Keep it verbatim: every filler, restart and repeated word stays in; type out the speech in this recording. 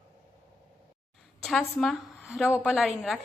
છાશમાં રવો પલાળીને રાખી.